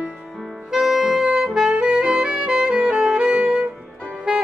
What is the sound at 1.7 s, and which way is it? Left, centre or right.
Music, centre.